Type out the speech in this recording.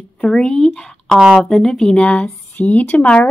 3 of the novena. See you tomorrow.